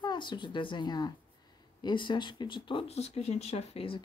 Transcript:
Fácil de desenhar. Esse, acho que de todos os que a gente já fez aqui.